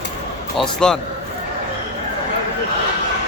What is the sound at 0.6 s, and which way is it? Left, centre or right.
Speech, centre.